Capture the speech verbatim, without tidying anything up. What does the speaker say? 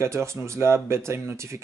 Snooze Lab, Bedtime Notification.